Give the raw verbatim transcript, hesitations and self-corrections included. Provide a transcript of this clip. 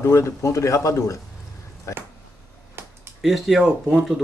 Do ponto de rapadura. Este é o ponto do